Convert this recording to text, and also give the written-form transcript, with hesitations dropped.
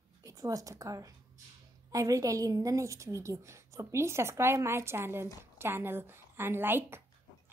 It was the car. I will tell you in the next video. So please subscribe my channel and like.